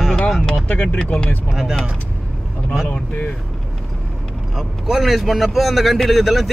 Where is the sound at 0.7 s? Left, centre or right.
Left.